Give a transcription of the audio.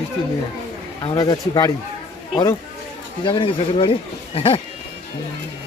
মিষ্টি নিয়ে আমরা যাচ্ছি বাড়ি। অরূপ, তুই যাবি নাকি শ্বশুর বাড়ি?